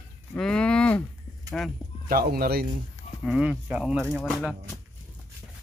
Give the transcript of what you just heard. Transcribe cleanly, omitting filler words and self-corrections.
Yan. Tiaong na rin. Tiaong na rin yung kanila.